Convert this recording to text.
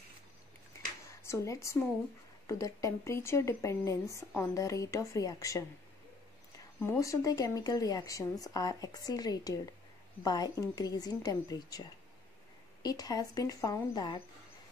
So let's move to the temperature dependence on the rate of reaction. Most of the chemical reactions are accelerated by increasing temperature. It has been found that